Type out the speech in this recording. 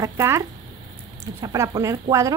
Marcar, o sea, para poner cuadro.